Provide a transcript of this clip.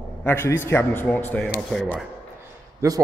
Actually, these cabinets won't stay, and I'll tell you why. This